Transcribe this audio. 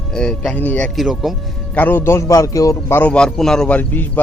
কাহিনী একই রকম। কারো 10 বার, কেউ 12 বার, 15 বার, 20 বার।